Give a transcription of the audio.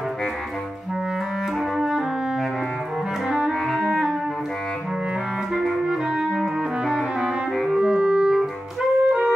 (no speech)